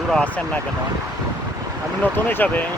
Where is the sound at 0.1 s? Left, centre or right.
Centre.